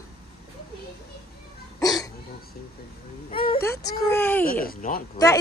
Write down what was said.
I don't see anything gray either. That's gray. That is not gray. That